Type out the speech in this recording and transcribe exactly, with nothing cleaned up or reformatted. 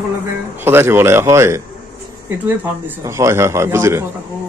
লাগে। সজাই থাকিব লাগে, হয়। এইটোৱে ফাউণ্ডেশ্যন। হয় হয় হয় বুজিলো। আকৌ।